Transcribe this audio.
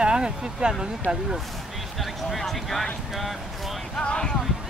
Ange sit down on the.